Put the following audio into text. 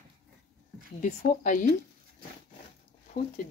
Before I put.